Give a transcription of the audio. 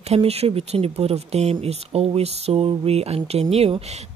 Chemistry between the both of them is always so real and genuine.